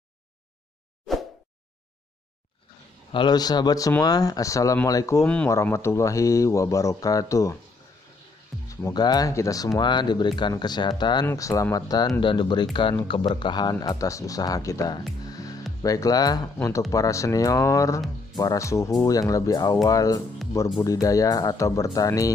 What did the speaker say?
Halo sahabat semua, assalamualaikum warahmatullahi wabarakatuh. Semoga kita semua diberikan kesehatan, keselamatan, dan diberikan keberkahan atas usaha kita. Baiklah, untuk para senior, para suhu yang lebih awal berbudidaya atau bertani.